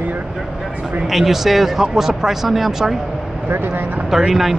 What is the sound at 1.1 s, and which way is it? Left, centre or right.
Speech, centre.